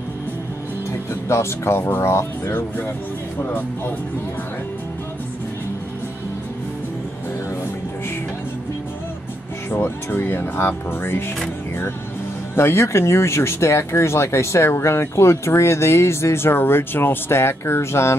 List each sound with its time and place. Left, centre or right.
1.3 s speech: left
9.7 s speech: left
12.5 s speech: left